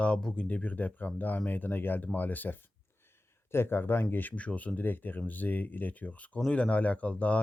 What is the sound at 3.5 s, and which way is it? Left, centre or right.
Speech, left.